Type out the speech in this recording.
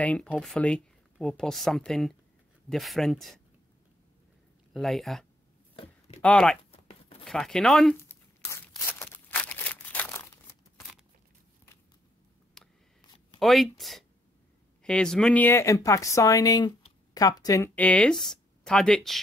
Hopefully, we'll post something different later. All right, cracking on. Oit. Here's Munier, impact signing. Captain is Tadic.